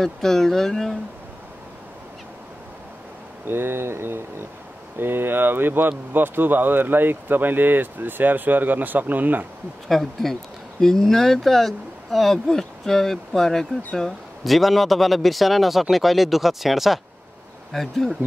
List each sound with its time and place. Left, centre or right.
0.0 s speech: centre
3.4 s speech: right
9.8 s speech: centre